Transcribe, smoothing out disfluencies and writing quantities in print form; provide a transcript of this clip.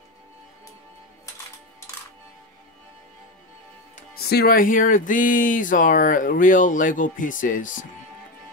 See right here, these are real Lego pieces.